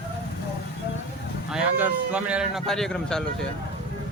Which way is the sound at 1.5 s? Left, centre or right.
Centre.